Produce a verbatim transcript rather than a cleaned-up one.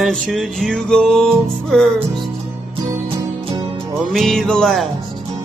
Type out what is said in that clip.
And should you go first, or me the last?